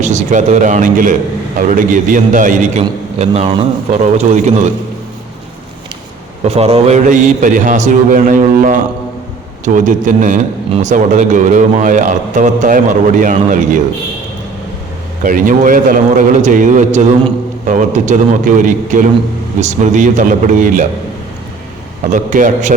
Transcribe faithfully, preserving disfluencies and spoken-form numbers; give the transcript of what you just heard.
വിശ്വസിക്കാത്തവരാണെങ്കിൽ അവരുടെ ഗതി എന്തായിരിക്കും എന്നാണ് ഫറോവ ചോദിക്കുന്നത്. അപ്പോൾ ഫറോവയുടെ ഈ പരിഹാസരൂപേണയുള്ള ചോദ്യത്തിന് മൂസ വളരെ ഗൗരവമായ അർത്ഥവത്തായ മറുപടിയാണ് നൽകിയത്. കഴിഞ്ഞുപോയ തലമുറകൾ ചെയ്തു വെച്ചതും പ്രവർത്തിച്ചതുമൊക്കെ ഒരിക്കലും വിസ്മൃതിയിൽ തള്ളപ്പെടുകയില്ല. അതൊക്കെ അക്ഷര.